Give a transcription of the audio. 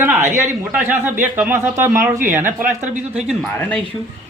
હારી હારી મોટા શાસા બે કમાસા તો મારો છે, એને પ્લાસ્ટર બીજું થઈ ગયું ને મારે નહીં શું.